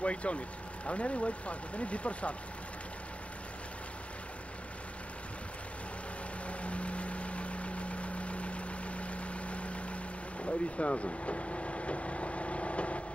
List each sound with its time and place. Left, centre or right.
0.0 s speech: left
6.4 s vehicle: left
10.4 s speech: left